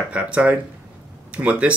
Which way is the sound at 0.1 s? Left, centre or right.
Centre.